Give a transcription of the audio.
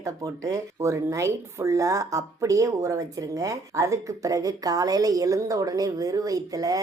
போட்டு ஒரு நைட் ஃபுல்லா அப்படியே ஊற வச்சிருங்க. அதுக்கு பிறகு காலையில எழுந்த உடனே வெறும் வயிற்றுல